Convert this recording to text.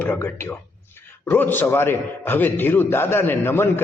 પ્રગટ્યો. રોજ સવારે હવે ધીરુ દાદાને નમન.